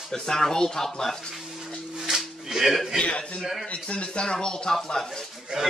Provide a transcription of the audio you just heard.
The center hole, top left. You hit it? Yeah, it's in the center hole, top left. Okay.